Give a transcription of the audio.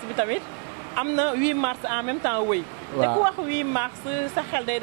Bi tamit am na 8 mars en même temps wëy. Te ku wax 8 mars sa xel day.